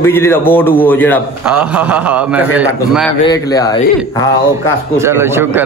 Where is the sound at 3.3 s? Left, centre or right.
Centre.